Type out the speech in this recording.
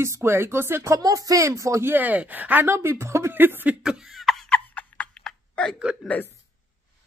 Square. You go say, come on fame for here. I not be public figure. My goodness.